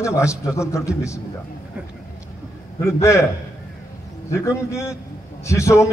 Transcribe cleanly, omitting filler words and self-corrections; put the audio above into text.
마십시오. 저는 그렇게 믿습니다. 그런데 지금 그 지소미.